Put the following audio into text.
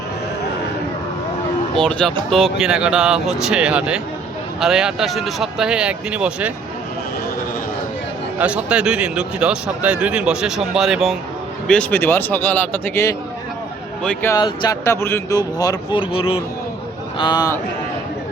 পর্যাপ্ত কেনাকাটা হচ্ছে এই হাটে। আর এই হাটটা কিন্তু সপ্তাহে একদিনই বসে, আর সপ্তাহে দুই দিন, দুঃখিত, সপ্তাহে দুই দিন বসে, সোমবার এবং বৃহস্পতিবার সকাল 8টা থেকে বৈকাল 4টা পর্যন্ত ভরপুর গরুর।